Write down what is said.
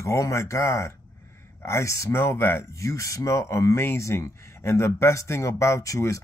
Oh my God, I smell that. You smell amazing. And the best thing about you is